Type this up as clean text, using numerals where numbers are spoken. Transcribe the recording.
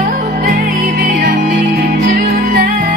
Oh baby, I need you now.